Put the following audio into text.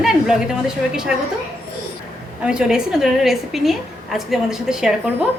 ব্লগে তোমাদের সবাইকে স্বাগত। আমি চলে এসেছি নতুন একটা রেসিপি নিয়ে। আজকে তোমাদের সাথে শেয়ার করব।